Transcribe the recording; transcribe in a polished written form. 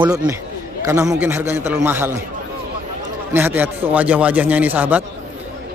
Mulut nih, karena mungkin harganya terlalu mahal nih. Ini hati-hati wajah-wajahnya ini sahabat.